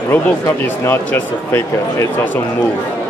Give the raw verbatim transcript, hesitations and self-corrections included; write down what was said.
RoboCop is not just a figure, it's also move.